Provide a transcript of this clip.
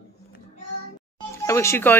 I wish you guys